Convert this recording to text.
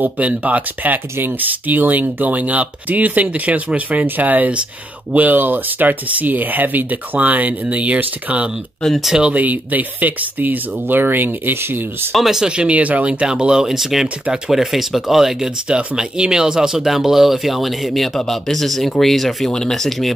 Open box packaging, stealing going up. Do you think the Transformers franchise will start to see a heavy decline in the years to come until they fix these luring issues? All my social medias are linked down below: Instagram, TikTok, Twitter, Facebook, all that good stuff. My email is also down below if y'all want to hit me up about business inquiries or if you want to message me.